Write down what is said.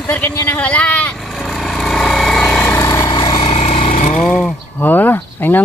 Anterkeun nya heula. Oh, heula aing.